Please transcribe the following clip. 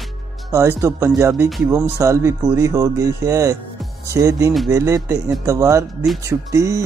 आज तो पंजाबी की वो मिसाल भी पूरी हो गई है, 6 दिन वेले ते इतवार दी छुट्टी।